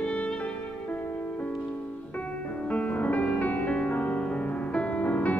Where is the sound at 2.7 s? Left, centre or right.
Left.